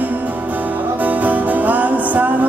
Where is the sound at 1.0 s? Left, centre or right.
Right.